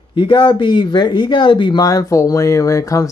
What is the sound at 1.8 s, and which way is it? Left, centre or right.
Speech, left.